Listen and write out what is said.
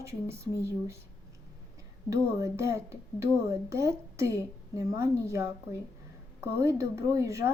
І не сміюсь. Доле, де ти? Доле, де ти? Нема ніякої. Коли добро і жаль.